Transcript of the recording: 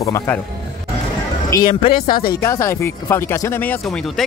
Poco más caro. Y empresas dedicadas a la fabricación de medias como Indutec.